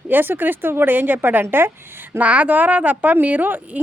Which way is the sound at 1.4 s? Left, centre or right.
Right.